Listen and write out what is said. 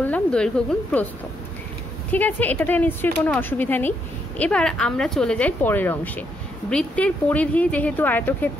বললাম দৈর্ঘ্য গুণ প্রস্থ। ঠিক আছে, এটাতে নিশ্চয়ই কোনো অসুবিধা নেই। এবার আমরা চলে যাই পরের অংশে। বৃত্তের পরিধি যেহেতু আয়তক্ষেত্র।